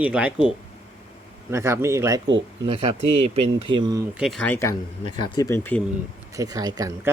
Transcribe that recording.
อีกหลายกุ นะครับ มีอีกหลายกุนะครับที่เป็นพิมพ์คล้ายๆกันนะครับ ที่เป็นพิมพ์คล้ายๆกันก็